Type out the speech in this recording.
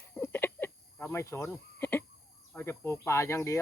เราไม่สน เราจะปลูกป่าอย่างเดียว